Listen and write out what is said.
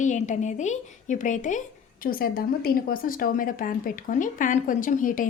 ఏంటనేది ఇప్పుడైతే చూసేద్దాము. దీనికోసం స్టవ్ మీద ప్యాన్ పెట్టుకొని ప్యాన్ కొంచెం హీట్ అయిన